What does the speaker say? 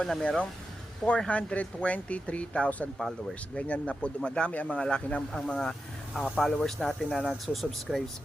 Na merong 423,000 followers. Ganyan na po dumadami ang mga laki ng ang mga followers natin na nagsusubscribe.